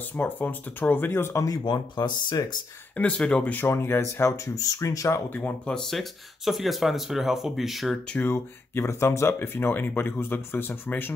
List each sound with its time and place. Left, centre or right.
0.1 s speech: left
1.3 s speech: left
1.6 s speech: left
3.0 s speech: centre
3.5 s speech: left
4.3 s speech: left
5.7 s speech: centre
8.3 s speech: left